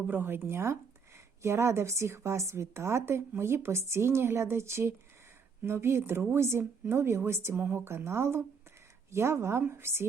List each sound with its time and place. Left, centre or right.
0.1 s a woman's voice: right
7.6 s speech: right
7.9 s a woman's voice: right